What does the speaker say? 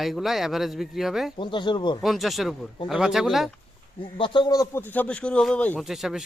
এগুলা এভারেজ বিক্রি হবে 50-এর উপর। 50-এর উপর। আর বাচ্চাগুলা? বাচ্চাগুলো তো 25-26 করে হবে ভাই। 25-26।